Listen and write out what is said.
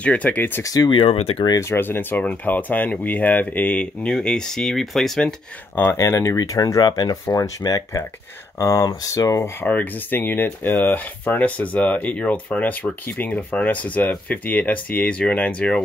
Gerotek 862, we are over at the Graves residence over in Palatine. We have a new AC replacement and a new return drop and a 4-inch Mac pack. So our existing unit furnace is a 8-year-old furnace. We're keeping the furnace as a 58 STA 090.